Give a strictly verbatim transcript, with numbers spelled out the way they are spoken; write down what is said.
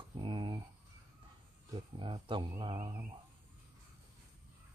Được tổng là.